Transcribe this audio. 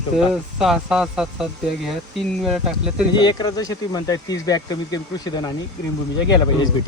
तर 6-6, 7-7 बॅग ह्या तीन वेळा टाकल्या तरी म्हणजे एकरात जसे तुम्ही म्हणताय 30 बॅग कमीत कमी कृषीधन आणि ग्रीन भूमीच्या गेला पाहिजे SBT.